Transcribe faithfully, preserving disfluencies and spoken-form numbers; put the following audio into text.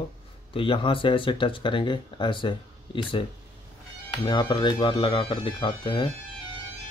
तो यहाँ से ऐसे टच करेंगे, ऐसे इसे हम यहाँ पर एक बार लगा कर दिखाते हैं।